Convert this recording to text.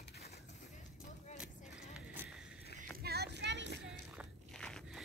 Now it's Remy's turn.